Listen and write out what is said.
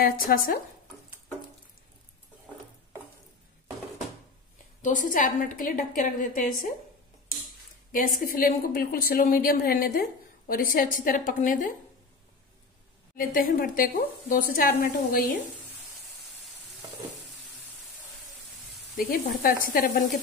अच्छा सा। 2 से 4 मिनट के लिए ढक के रख देते हैं इसे। गैस की फ्लेम को बिल्कुल स्लो मीडियम रहने दें और इसे अच्छी तरह पकने दें। लेते हैं भरते को। 2 से 4 मिनट हो गई है। देखिए भरता अच्छी तरह बनके।